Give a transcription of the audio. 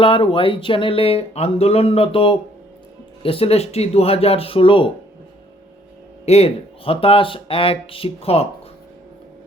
Y চ্যানেলে আন্দোলনরত SLST 2016 এর হতাশ এক শিক্ষক।